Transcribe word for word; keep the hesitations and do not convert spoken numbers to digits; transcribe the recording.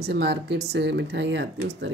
जैसे मार्केट से मिठाई आती है उस तरह।